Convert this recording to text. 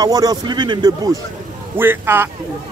Warriors living in the bush. We are.